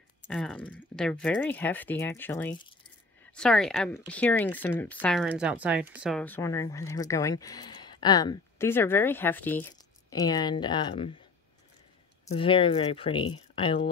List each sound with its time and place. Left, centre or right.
0.3 s speech: centre
12.3 s speech: centre